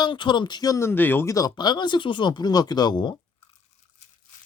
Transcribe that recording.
처럼 튀겼는데 여기다가 빨간색 소스만 뿌린 것 같기도 하고.